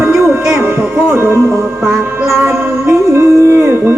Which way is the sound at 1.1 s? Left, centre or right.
Right.